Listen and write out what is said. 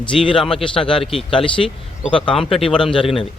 జీవి రామకృష్ణ గారికి కలిసి ఒక కాంప్లైంట్ ఇవ్వడం జరిగినది.